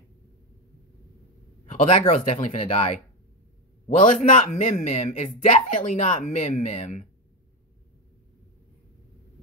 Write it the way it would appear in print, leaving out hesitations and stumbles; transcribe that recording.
Oh, that girl's definitely finna die. Well, it's not Mim Mim. It's definitely not Mim Mim.